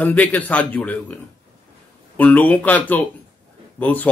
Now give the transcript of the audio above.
धंधे के साथ जुड़े हुए हैं, उन लोगों का तो बहुत।